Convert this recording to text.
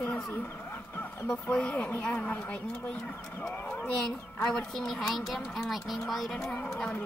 Before you hit me, I had my lightning blade. Then I would came behind him and lightning bladed him. That would be.